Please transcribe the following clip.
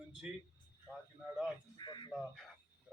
నుంచి కాకినాడ చుట్టుపక్కల.